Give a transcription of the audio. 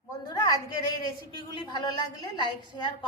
বন্ধুরা, আজকের এই রেসিপিগুলি ভালো লাগলে লাইক, শেয়ার।